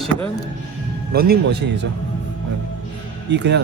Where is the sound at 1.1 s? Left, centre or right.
Right.